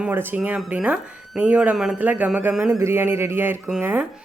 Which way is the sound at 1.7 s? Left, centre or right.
Centre.